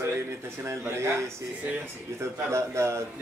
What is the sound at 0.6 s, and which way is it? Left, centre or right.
Speech, right.